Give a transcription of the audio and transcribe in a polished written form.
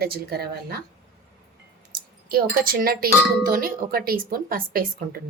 జీలకర్ర వల్ల. ఈ ఒక చిన్న టీ స్పూన్తోని 1 టీ స్పూన్ పసుపు వేసుకుంటున్నాను.